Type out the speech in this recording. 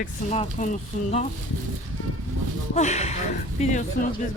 Sınav konusunda. Biliyorsunuz biz